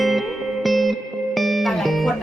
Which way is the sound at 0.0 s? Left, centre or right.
Centre.